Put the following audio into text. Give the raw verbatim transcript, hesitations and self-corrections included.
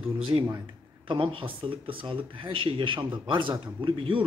Olduğunuzu ima edin. Tamam, hastalıkta, sağlıkta, her şey yaşamda var zaten, bunu biliyoruz.